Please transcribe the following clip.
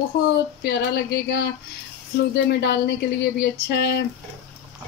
बहुत प्यारा लगेगा, फलूदे में डालने के लिए भी अच्छा है।